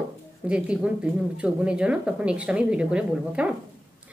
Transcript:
যে দ্বিগুণ চৌগুণের জন্য, তখন নেক্সট আমি ভিডিও করে বলবো, কেমন?